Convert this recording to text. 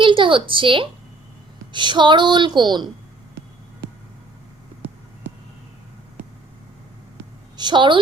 হচ্ছে সরল কোণ। সরল।